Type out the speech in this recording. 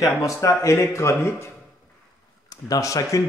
Thermostat électronique dans chacune.